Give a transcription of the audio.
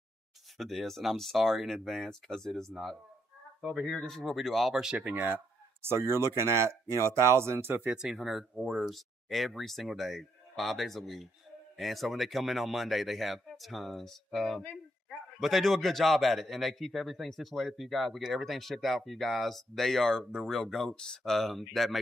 for this, and I'm sorry in advance because it is not. So over here, this is where we do all of our shipping at. So you're looking at, 1,000 to 1,500 orders every single day, 5 days a week. And so when they come in on Monday, they have tons. But they do a good job at it, and they keep everything situated for you guys. We get everything shipped out for you guys. They are the real goats that make.